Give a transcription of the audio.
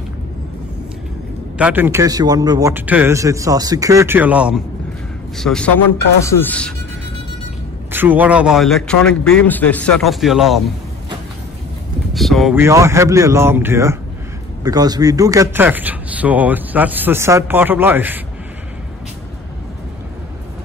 That, in case you wonder what it is, it's our security alarm. So if someone passes through one of our electronic beams, they set off the alarm. So we are heavily alarmed here because we do get theft. So that's the sad part of life.